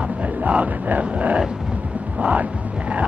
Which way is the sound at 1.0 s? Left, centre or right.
Right.